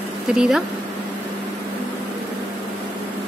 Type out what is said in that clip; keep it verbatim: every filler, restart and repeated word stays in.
தெரியுதா?